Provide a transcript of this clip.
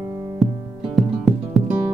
(no speech)